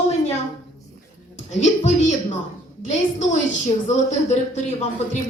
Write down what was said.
Відповідно, для існуючих золотих директорів вам потрібно.